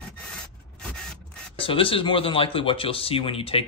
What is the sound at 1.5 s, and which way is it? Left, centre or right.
Speech, centre.